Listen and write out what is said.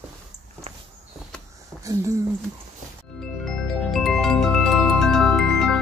Hello.